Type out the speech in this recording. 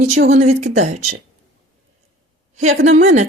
Нічого не відкидаючи. Як на мене,